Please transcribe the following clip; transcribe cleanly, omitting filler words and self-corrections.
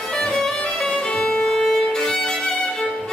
(no speech)